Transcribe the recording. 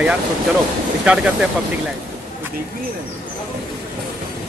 यार। तो चलो स्टार्ट करते हैं पब्लिक लाइव। तो देख भी नहीं रहे।